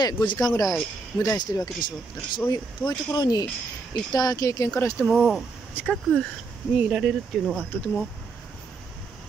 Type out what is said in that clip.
5時間ぐらい無駄にしてるわけでしょ。だからそういう遠いところに行った経験からしても、近くにいられるっていうのはとても。